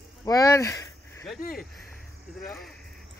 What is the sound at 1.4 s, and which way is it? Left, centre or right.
Speech, left.